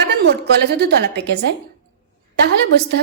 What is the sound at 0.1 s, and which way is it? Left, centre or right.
A woman's voice, right.